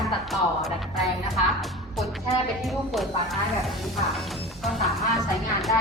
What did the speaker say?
ตัดต่อดัดแปลงนะคะ กดแช่ไปที่รูปเปิดฝาท้ายแบบนี้ค่ะ ก็สามารถใช้งานได้